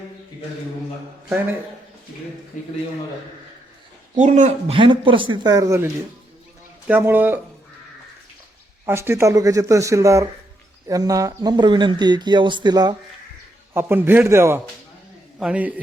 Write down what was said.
काही नाही. इकडे येऊ नका. पूर्ण भयानक परिस्थिती तयार झालेली आहे. त्यामुळं आष्टी तालुक्याचे तहसीलदार यांना नम्र विनंती आहे की या वस्तीला आपण भेट द्यावा आणि.